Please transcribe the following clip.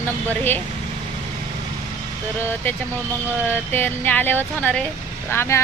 Number हे. तर त्याच्यामुळं मग त्यांनी आल्यावरच होणार आहे. तर आम्ही.